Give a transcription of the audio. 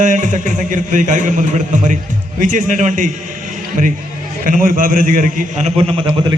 అంటే చక్కటి సంకీర్తన ఈ కార్యక్రమం మొదలు పెడుతున్నాం. మరి విచ్చేసినటువంటి మరి కనుమూరి బాబిరాజు గారికి, అన్నపూర్ణమ్మ దంపతులకి.